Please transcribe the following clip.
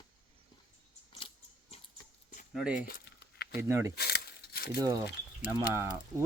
ನೋಡಿ, ಇದು ನೋಡಿ, ಇದು ನಮ್ಮ.